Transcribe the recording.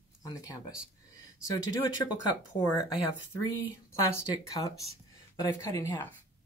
on the canvas. So to do a triple cup pour, I have three plastic cups that I've cut in half.